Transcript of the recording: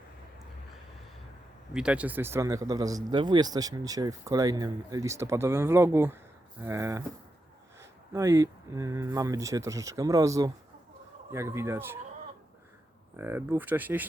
Witajcie z tej strony Hodowla ZDW. Jesteśmy dzisiaj w kolejnym listopadowym vlogu. No i mamy dzisiaj troszeczkę mrozu, jak widać. Był wcześniej.